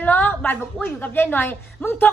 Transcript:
โลบัตรบอกอุ้ยอยู่กับยายหน่อย มึงทก